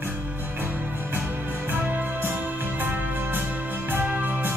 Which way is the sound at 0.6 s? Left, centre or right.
Right.